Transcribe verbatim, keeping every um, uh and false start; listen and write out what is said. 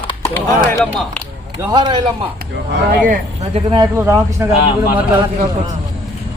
జోహార్ ఐలమ్మ, జోహార్ ఐలమ్మ. అలాగే రజక నాయకులు రామకృష్ణ గారిని కూడా మాట్లాడాల్సిందిగా కోరుతున్నాం.